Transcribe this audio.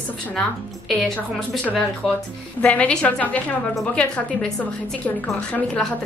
סוף שנה, שאנחנו ממש בשלבי עריכות. והאמת היא שלא צילמתי לכם, אבל בבוקר התחלתי ב-10:30, כי אני כבר אחרי מקלחת.